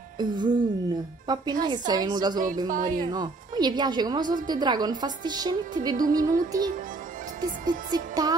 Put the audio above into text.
Rune. Pappi, non è che sei venuta solo per morire, no? Poi gli piace come House of the Dragon fa ste scenette di 2 minuti, tutte spezzettate.